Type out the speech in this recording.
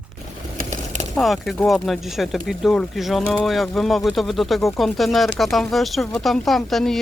Takie głodne dzisiaj te bidulki, że one jakby mogły, to by do tego kontenerka tam weszły, bo tam tamten.